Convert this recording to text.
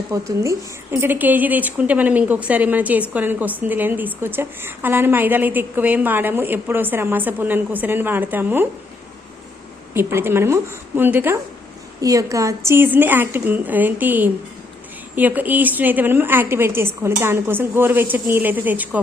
అయిపోతుంది. ఎందుకంటే కేజీ తెచ్చుకుంటే మనం ఇంకొకసారి మనం చేసుకోవడానికి వస్తుంది లేని తీసుకొచ్చా. అలానే మైదాలు అయితే ఎక్కువేం వాడము, ఎప్పుడోసారి అమాస పున్నానికి ఒకసారి అని వాడతాము. ఇప్పుడైతే మనము ముందుగా ఈ యొక్క చీజ్ని ఈ యొక్క ఈస్ట్ని అయితే మనం యాక్టివేట్ చేసుకోవాలి. దానికోసం గోరువెచ్చటి నీళ్ళు అయితే తెచ్చుకోవాలి.